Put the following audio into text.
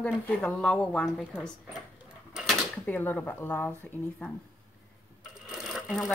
I'm going to do the lower one because it could be a little bit lower for anything. And I'm